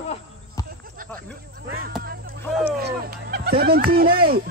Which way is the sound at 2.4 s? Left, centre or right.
Centre.